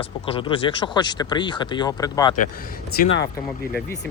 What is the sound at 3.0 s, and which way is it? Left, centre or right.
Speech, left.